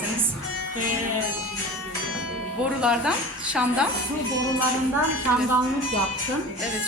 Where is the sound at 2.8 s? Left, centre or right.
Centre.